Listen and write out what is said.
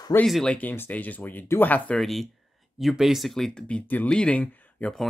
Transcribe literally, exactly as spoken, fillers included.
Crazy late game stages where you do have thirty, you basically be deleting your opponent.